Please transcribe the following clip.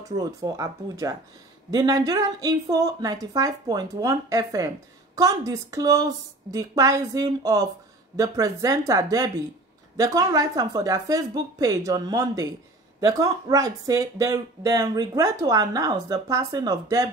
Road for Abuja. The Nigerian Info 95.1 FM come disclose the kpaism of the presenter Debbie. They come write am for their Facebook page on Monday. They come write say they regret to announce the passing of Debbie.